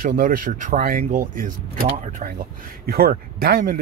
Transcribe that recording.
You'll notice your triangle is gone, or triangle, your diamond.